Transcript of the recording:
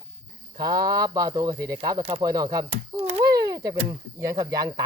ครับบ่าวโตกับสีเด็กครับนะครับพ่อน้องครับโอ้ยจะเป็นอหยังครับยางต